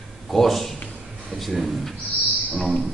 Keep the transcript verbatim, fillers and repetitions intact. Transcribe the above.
Κος, έτσι δεν είναι.